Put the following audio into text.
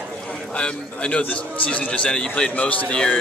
I know this season just ended. You played most of the year.